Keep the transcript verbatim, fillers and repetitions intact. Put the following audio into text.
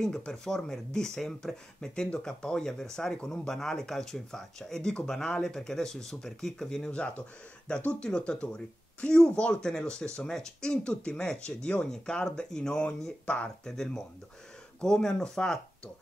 Performer di sempre, mettendo K O gli avversari con un banale calcio in faccia. E dico banale perché adesso il super kick viene usato da tutti i lottatori più volte nello stesso match, in tutti i match di ogni card, in ogni parte del mondo. Come hanno fatto.